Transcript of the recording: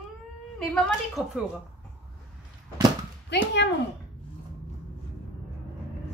Nehmen wir mal die Kopfhörer. Bring her, Momo.